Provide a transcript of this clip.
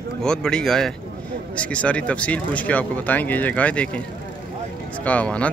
बहुत बड़ी गाय है, इसकी सारी तफसील पूछ के आपको बताएंगे। ये गाय देखें, इसका हवाना।